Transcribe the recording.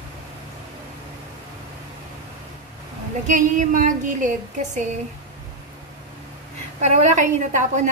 Lagyan niyo yung mga gilid kasi para wala kayong itatapon.